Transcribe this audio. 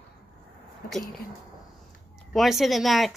Okay, you can. Want to say the max.